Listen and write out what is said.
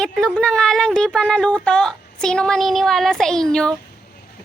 Itlog na nga lang di pa naluto. Sino maniniwala sa inyo?